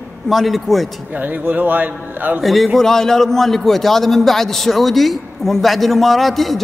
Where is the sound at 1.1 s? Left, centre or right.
Right.